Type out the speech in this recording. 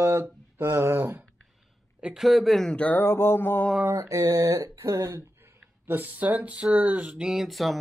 It could have been durable more. The sensors need some